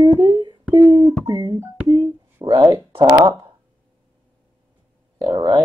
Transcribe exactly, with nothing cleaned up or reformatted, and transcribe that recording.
Right top. Got a right.